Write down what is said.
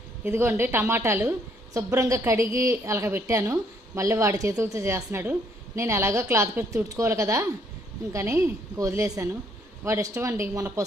ఇదిగోండి టమాటాలు శుభ్రంగా కడిగి అలాగ పెట్టాను. మళ్ళీ వాడి చేతులతో చేస్తున్నాడు. నేను ఎలాగో క్లాత్ పెట్టి తుడుచుకోవాలి కదా ఇంకని ఇంక వదిలేశాను. వాడి ఇష్టం అండి. మొన్న.